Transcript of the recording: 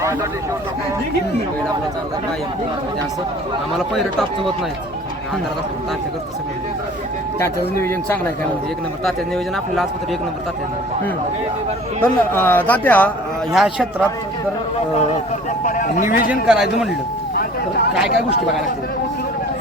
बैल आपला चांगला कायम, म्हणजे असं आम्हाला पहिरं टॉपचं होत नाही, अंधारात असं तात्या करतो सगळं. त्याचं नियोजन चांगलं आहे का? एक नंबर तात्या नियोजन आपल्याला आज एक नंबर तात्या नियोजन. पण तात्या, ह्या क्षेत्रात जर नियोजन करायचं म्हणलं तर काय काय गोष्टी बघायला लागतील?